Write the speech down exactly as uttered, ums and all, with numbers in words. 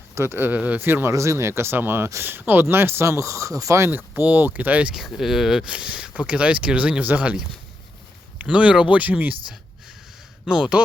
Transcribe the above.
Тут е, фірма резини, яка сама, ну, одна з самих файних по китайських, е, по китайській резині взагалі. Ну і робоче місце. Ну, то.